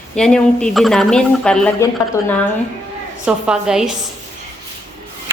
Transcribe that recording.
Yan yung TV namin. Palagyan pa to ng sofa, guys.